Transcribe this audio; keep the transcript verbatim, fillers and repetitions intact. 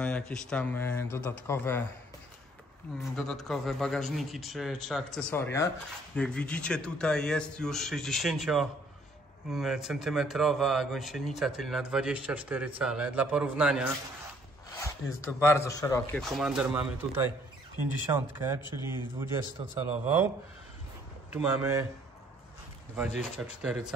Jakieś tam dodatkowe, dodatkowe bagażniki czy, czy akcesoria. Jak widzicie, tutaj jest już sześćdziesięciocentymetrowa gąsienica tylna, dwadzieścia cztery cale. Dla porównania jest to bardzo szerokie. Commander mamy tutaj pięćdziesiątkę, czyli dwudziestocalową. Tu mamy dwadzieścia cztery cale.